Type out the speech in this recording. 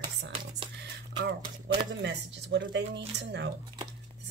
Signs. All right, what are the messages? What do they need to know? This